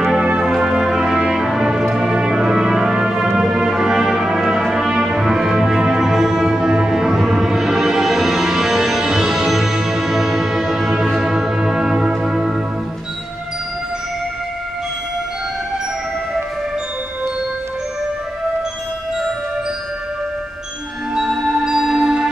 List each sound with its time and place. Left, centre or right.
0.2 s music: centre
3.3 s brass instrument: centre
6.4 s music: centre
21.1 s music: centre